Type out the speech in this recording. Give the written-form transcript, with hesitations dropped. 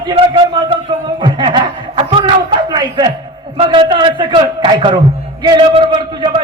तिला काय माझा स्वभाव माहिती? तू नव्हताच नाही तर. मग आता असं कर. काय करू? गेल्याबरोबर तुझ्या.